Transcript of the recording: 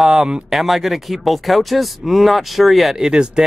Am I going to keep both couches? Not sure yet. It is